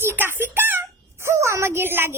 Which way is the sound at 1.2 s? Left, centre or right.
Right.